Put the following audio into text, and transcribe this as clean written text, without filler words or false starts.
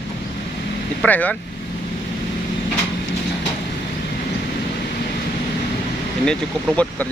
Dipres kan? Ini cukup ruwet.